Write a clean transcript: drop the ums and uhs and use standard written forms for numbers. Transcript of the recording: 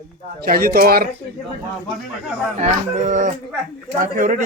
Shaji Tawar and my favourite.